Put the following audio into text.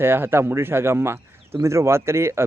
થયા હતા મુડેઠા ગામમાં. તો મિત્રો, વાત કરીએ.